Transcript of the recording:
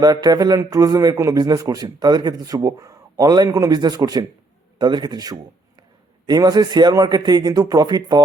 Travel and ট্যুরিজমের কোনো business করছেন তাদের ক্ষেত্রে শুভ। অনলাইন কোনো বিজনেস করছেন তাদের ক্ষেত্রে শুভ। এই মাসে শেয়ার মার্কেট থেকে কিন্তু প্রফিট পাওয়া।